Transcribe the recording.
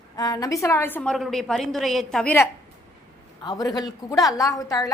நபி ஸல்லல்லாஹு அலைஹி வஸல்லம் அவர்களுடைய பரிந்துரையை தவிர அவர்களுக்கு கூட அல்லாஹ் தஆலா.